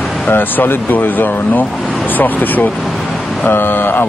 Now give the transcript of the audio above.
سال 2009 ساخته شد.